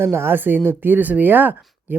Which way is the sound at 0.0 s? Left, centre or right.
Right.